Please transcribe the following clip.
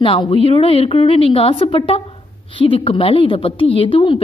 நான் உயிரோட இருக்கணும்னு நீங்க ஆசைப்பட்டா இதுக்கு மேல இத பத்தி எதுவும்.